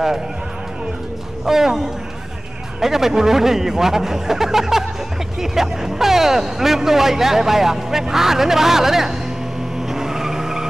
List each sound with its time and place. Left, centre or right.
1.4 s speech: centre
2.8 s speech: centre
9.8 s vehicle: centre